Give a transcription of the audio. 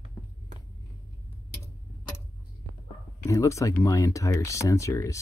It looks like my entire sensor is